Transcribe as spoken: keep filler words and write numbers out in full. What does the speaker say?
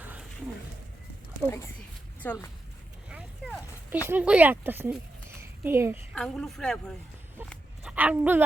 পাইছি। চলো। কৃষ্ণ কই আসতেছ? আঙ্গুল উফরায় পড়ে। আঙ্গুল।